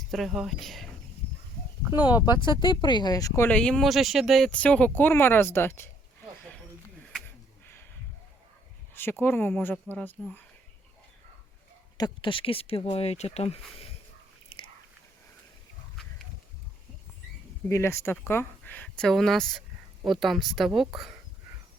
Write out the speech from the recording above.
Стригать. Кнопа, це ти пригаєш, Коля, їм може ще до цього корма роздати. Ще корму може пораздавати. Так пташки співають отам. Біля ставка. Це у нас отам ставок.